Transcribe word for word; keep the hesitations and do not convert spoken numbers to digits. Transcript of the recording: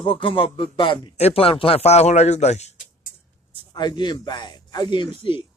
Come up by me. He planted plant five hundred acres a day. I give him five. I give him six.